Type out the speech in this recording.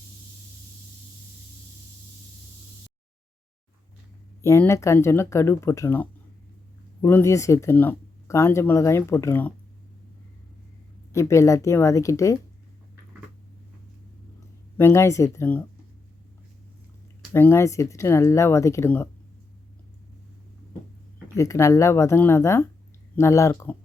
எண்ணெய் காஞ்சோன்னா கடுகு போட்டுடணும், உளுந்தையும் சேர்த்துடணும், காஞ்ச மிளகாயும் போட்டுடணும். இப்போ எல்லாத்தையும் வதக்கிட்டு வெங்காயம் சேர்த்துருங்க. வெங்காயம் சேர்த்துட்டு நல்லா வதக்கிடுங்க. இதுக்கு நல்லா வதங்கினா தான் நல்லாயிருக்கும்.